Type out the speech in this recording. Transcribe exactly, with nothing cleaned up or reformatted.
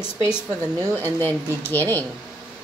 Space for the new and then beginning.